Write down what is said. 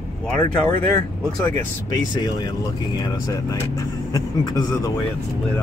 Water tower there looks like a space alien looking at us at night because of the way it's lit up.